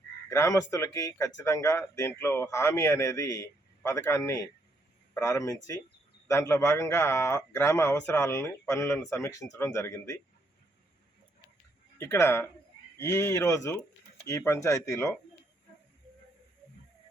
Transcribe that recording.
గ్రామస్తులకి ఖచ్చితంగా దీంట్లో హామీ అనేది పథకాన్ని ప్రారంభించి దాంట్లో భాగంగా గ్రామ అవసరాలని, పనులను సమీక్షించడం జరిగింది. ఇక్కడ ఈరోజు ఈ పంచాయతీలో.